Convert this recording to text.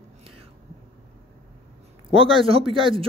Well, guys, I hope you guys enjoyed.